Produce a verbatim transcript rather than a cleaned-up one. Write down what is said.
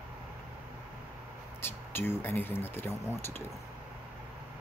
to do anything that they don't want to do.